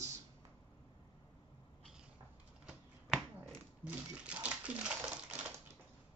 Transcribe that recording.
Nugent Hopkins.